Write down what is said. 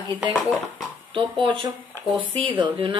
Aquí tengo topocho cocido de una